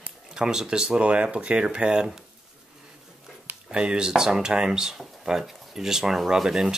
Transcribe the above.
Comes with this little applicator pad. I use it sometimes, but you just want to rub it into